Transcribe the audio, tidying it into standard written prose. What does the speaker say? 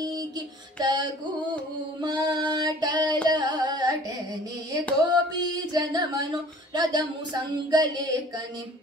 తగు మాటలాడనే గోపీ జనమను రథము సంగలేకనే.